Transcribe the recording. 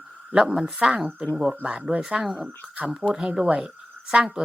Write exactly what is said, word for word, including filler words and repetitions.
แล้วมันสร้างเป็นบทบาทด้วยสร้างคำพูดให้ด้วย สร้างตัว